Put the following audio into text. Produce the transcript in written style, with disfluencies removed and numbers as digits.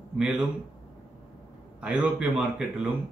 மேலும் ஐரோப்பிய மார்க்கெட்டிலும்.